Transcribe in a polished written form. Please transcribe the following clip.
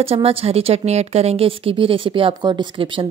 चम्मच हरी चटनी ऐड करेंगे, इसकी भी रेसिपी आपको डिस्क्रिप्शन।